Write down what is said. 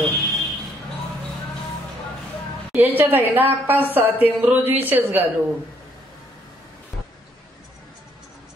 याच्यात आहे ना 5-6 थेंब रोज विशेष घालू.